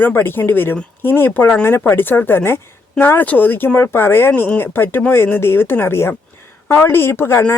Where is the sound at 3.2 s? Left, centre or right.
Left.